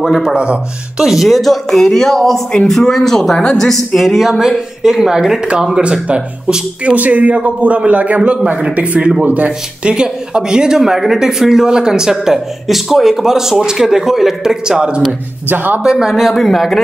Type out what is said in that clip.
ने पढ़ा था। तो ये जो area of influence होता है ना, जिस एरिया में एक मैग्नेट काम कर सकता है, उस एरिया को पूरा मिला के हम लोग मैग्नेटिक फील्ड बोलते हैं, ठीक है। अब ये जो मैग्नेटिक फील्ड वाला कंसेप्ट है, इसको एक बार सोच के देखो इलेक्ट्रिक चार्ज में, जहां पे मैंने अभी मैग्नेट